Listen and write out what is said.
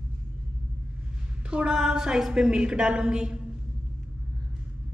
थोड़ा सा इस पे मिल्क डालूंगी।